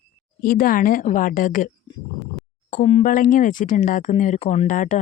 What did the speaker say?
ഇതാണ് വടക്. കുമ്പളങ്ങ വെച്ചിട്ടുണ്ടാക്കുന്ന ഒരു കൊണ്ടാട്ടം.